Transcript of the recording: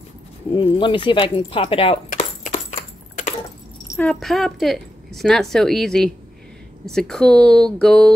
Let me see if I can pop it out. I popped it. It's not so easy. It's a cool gold.